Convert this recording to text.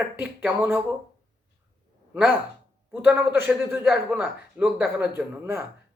ঠিক কেমন হব? না, পুতনার মতো সেজে ধুজে আসবো না লোক দেখানোর জন্য, না।